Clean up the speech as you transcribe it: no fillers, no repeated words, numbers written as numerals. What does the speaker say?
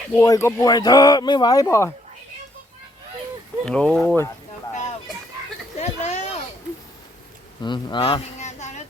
ป่วยก็ป่วยเถอะไม่ไหวพอ โอ้ย เสร็จแล้ว อืมอ่ะ มีงานทำแล้ว